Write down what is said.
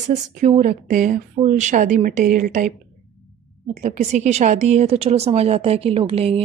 क्यों रखते हैं फुल शादी मटेरियल टाइप, मतलब किसी की शादी है तो चलो समझ आता है कि लोग लेंगे।